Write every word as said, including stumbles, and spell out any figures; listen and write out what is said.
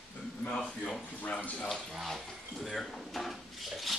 The, the mouthfeel rounds out Wow. there.